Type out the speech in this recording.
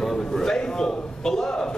Faithful, beloved.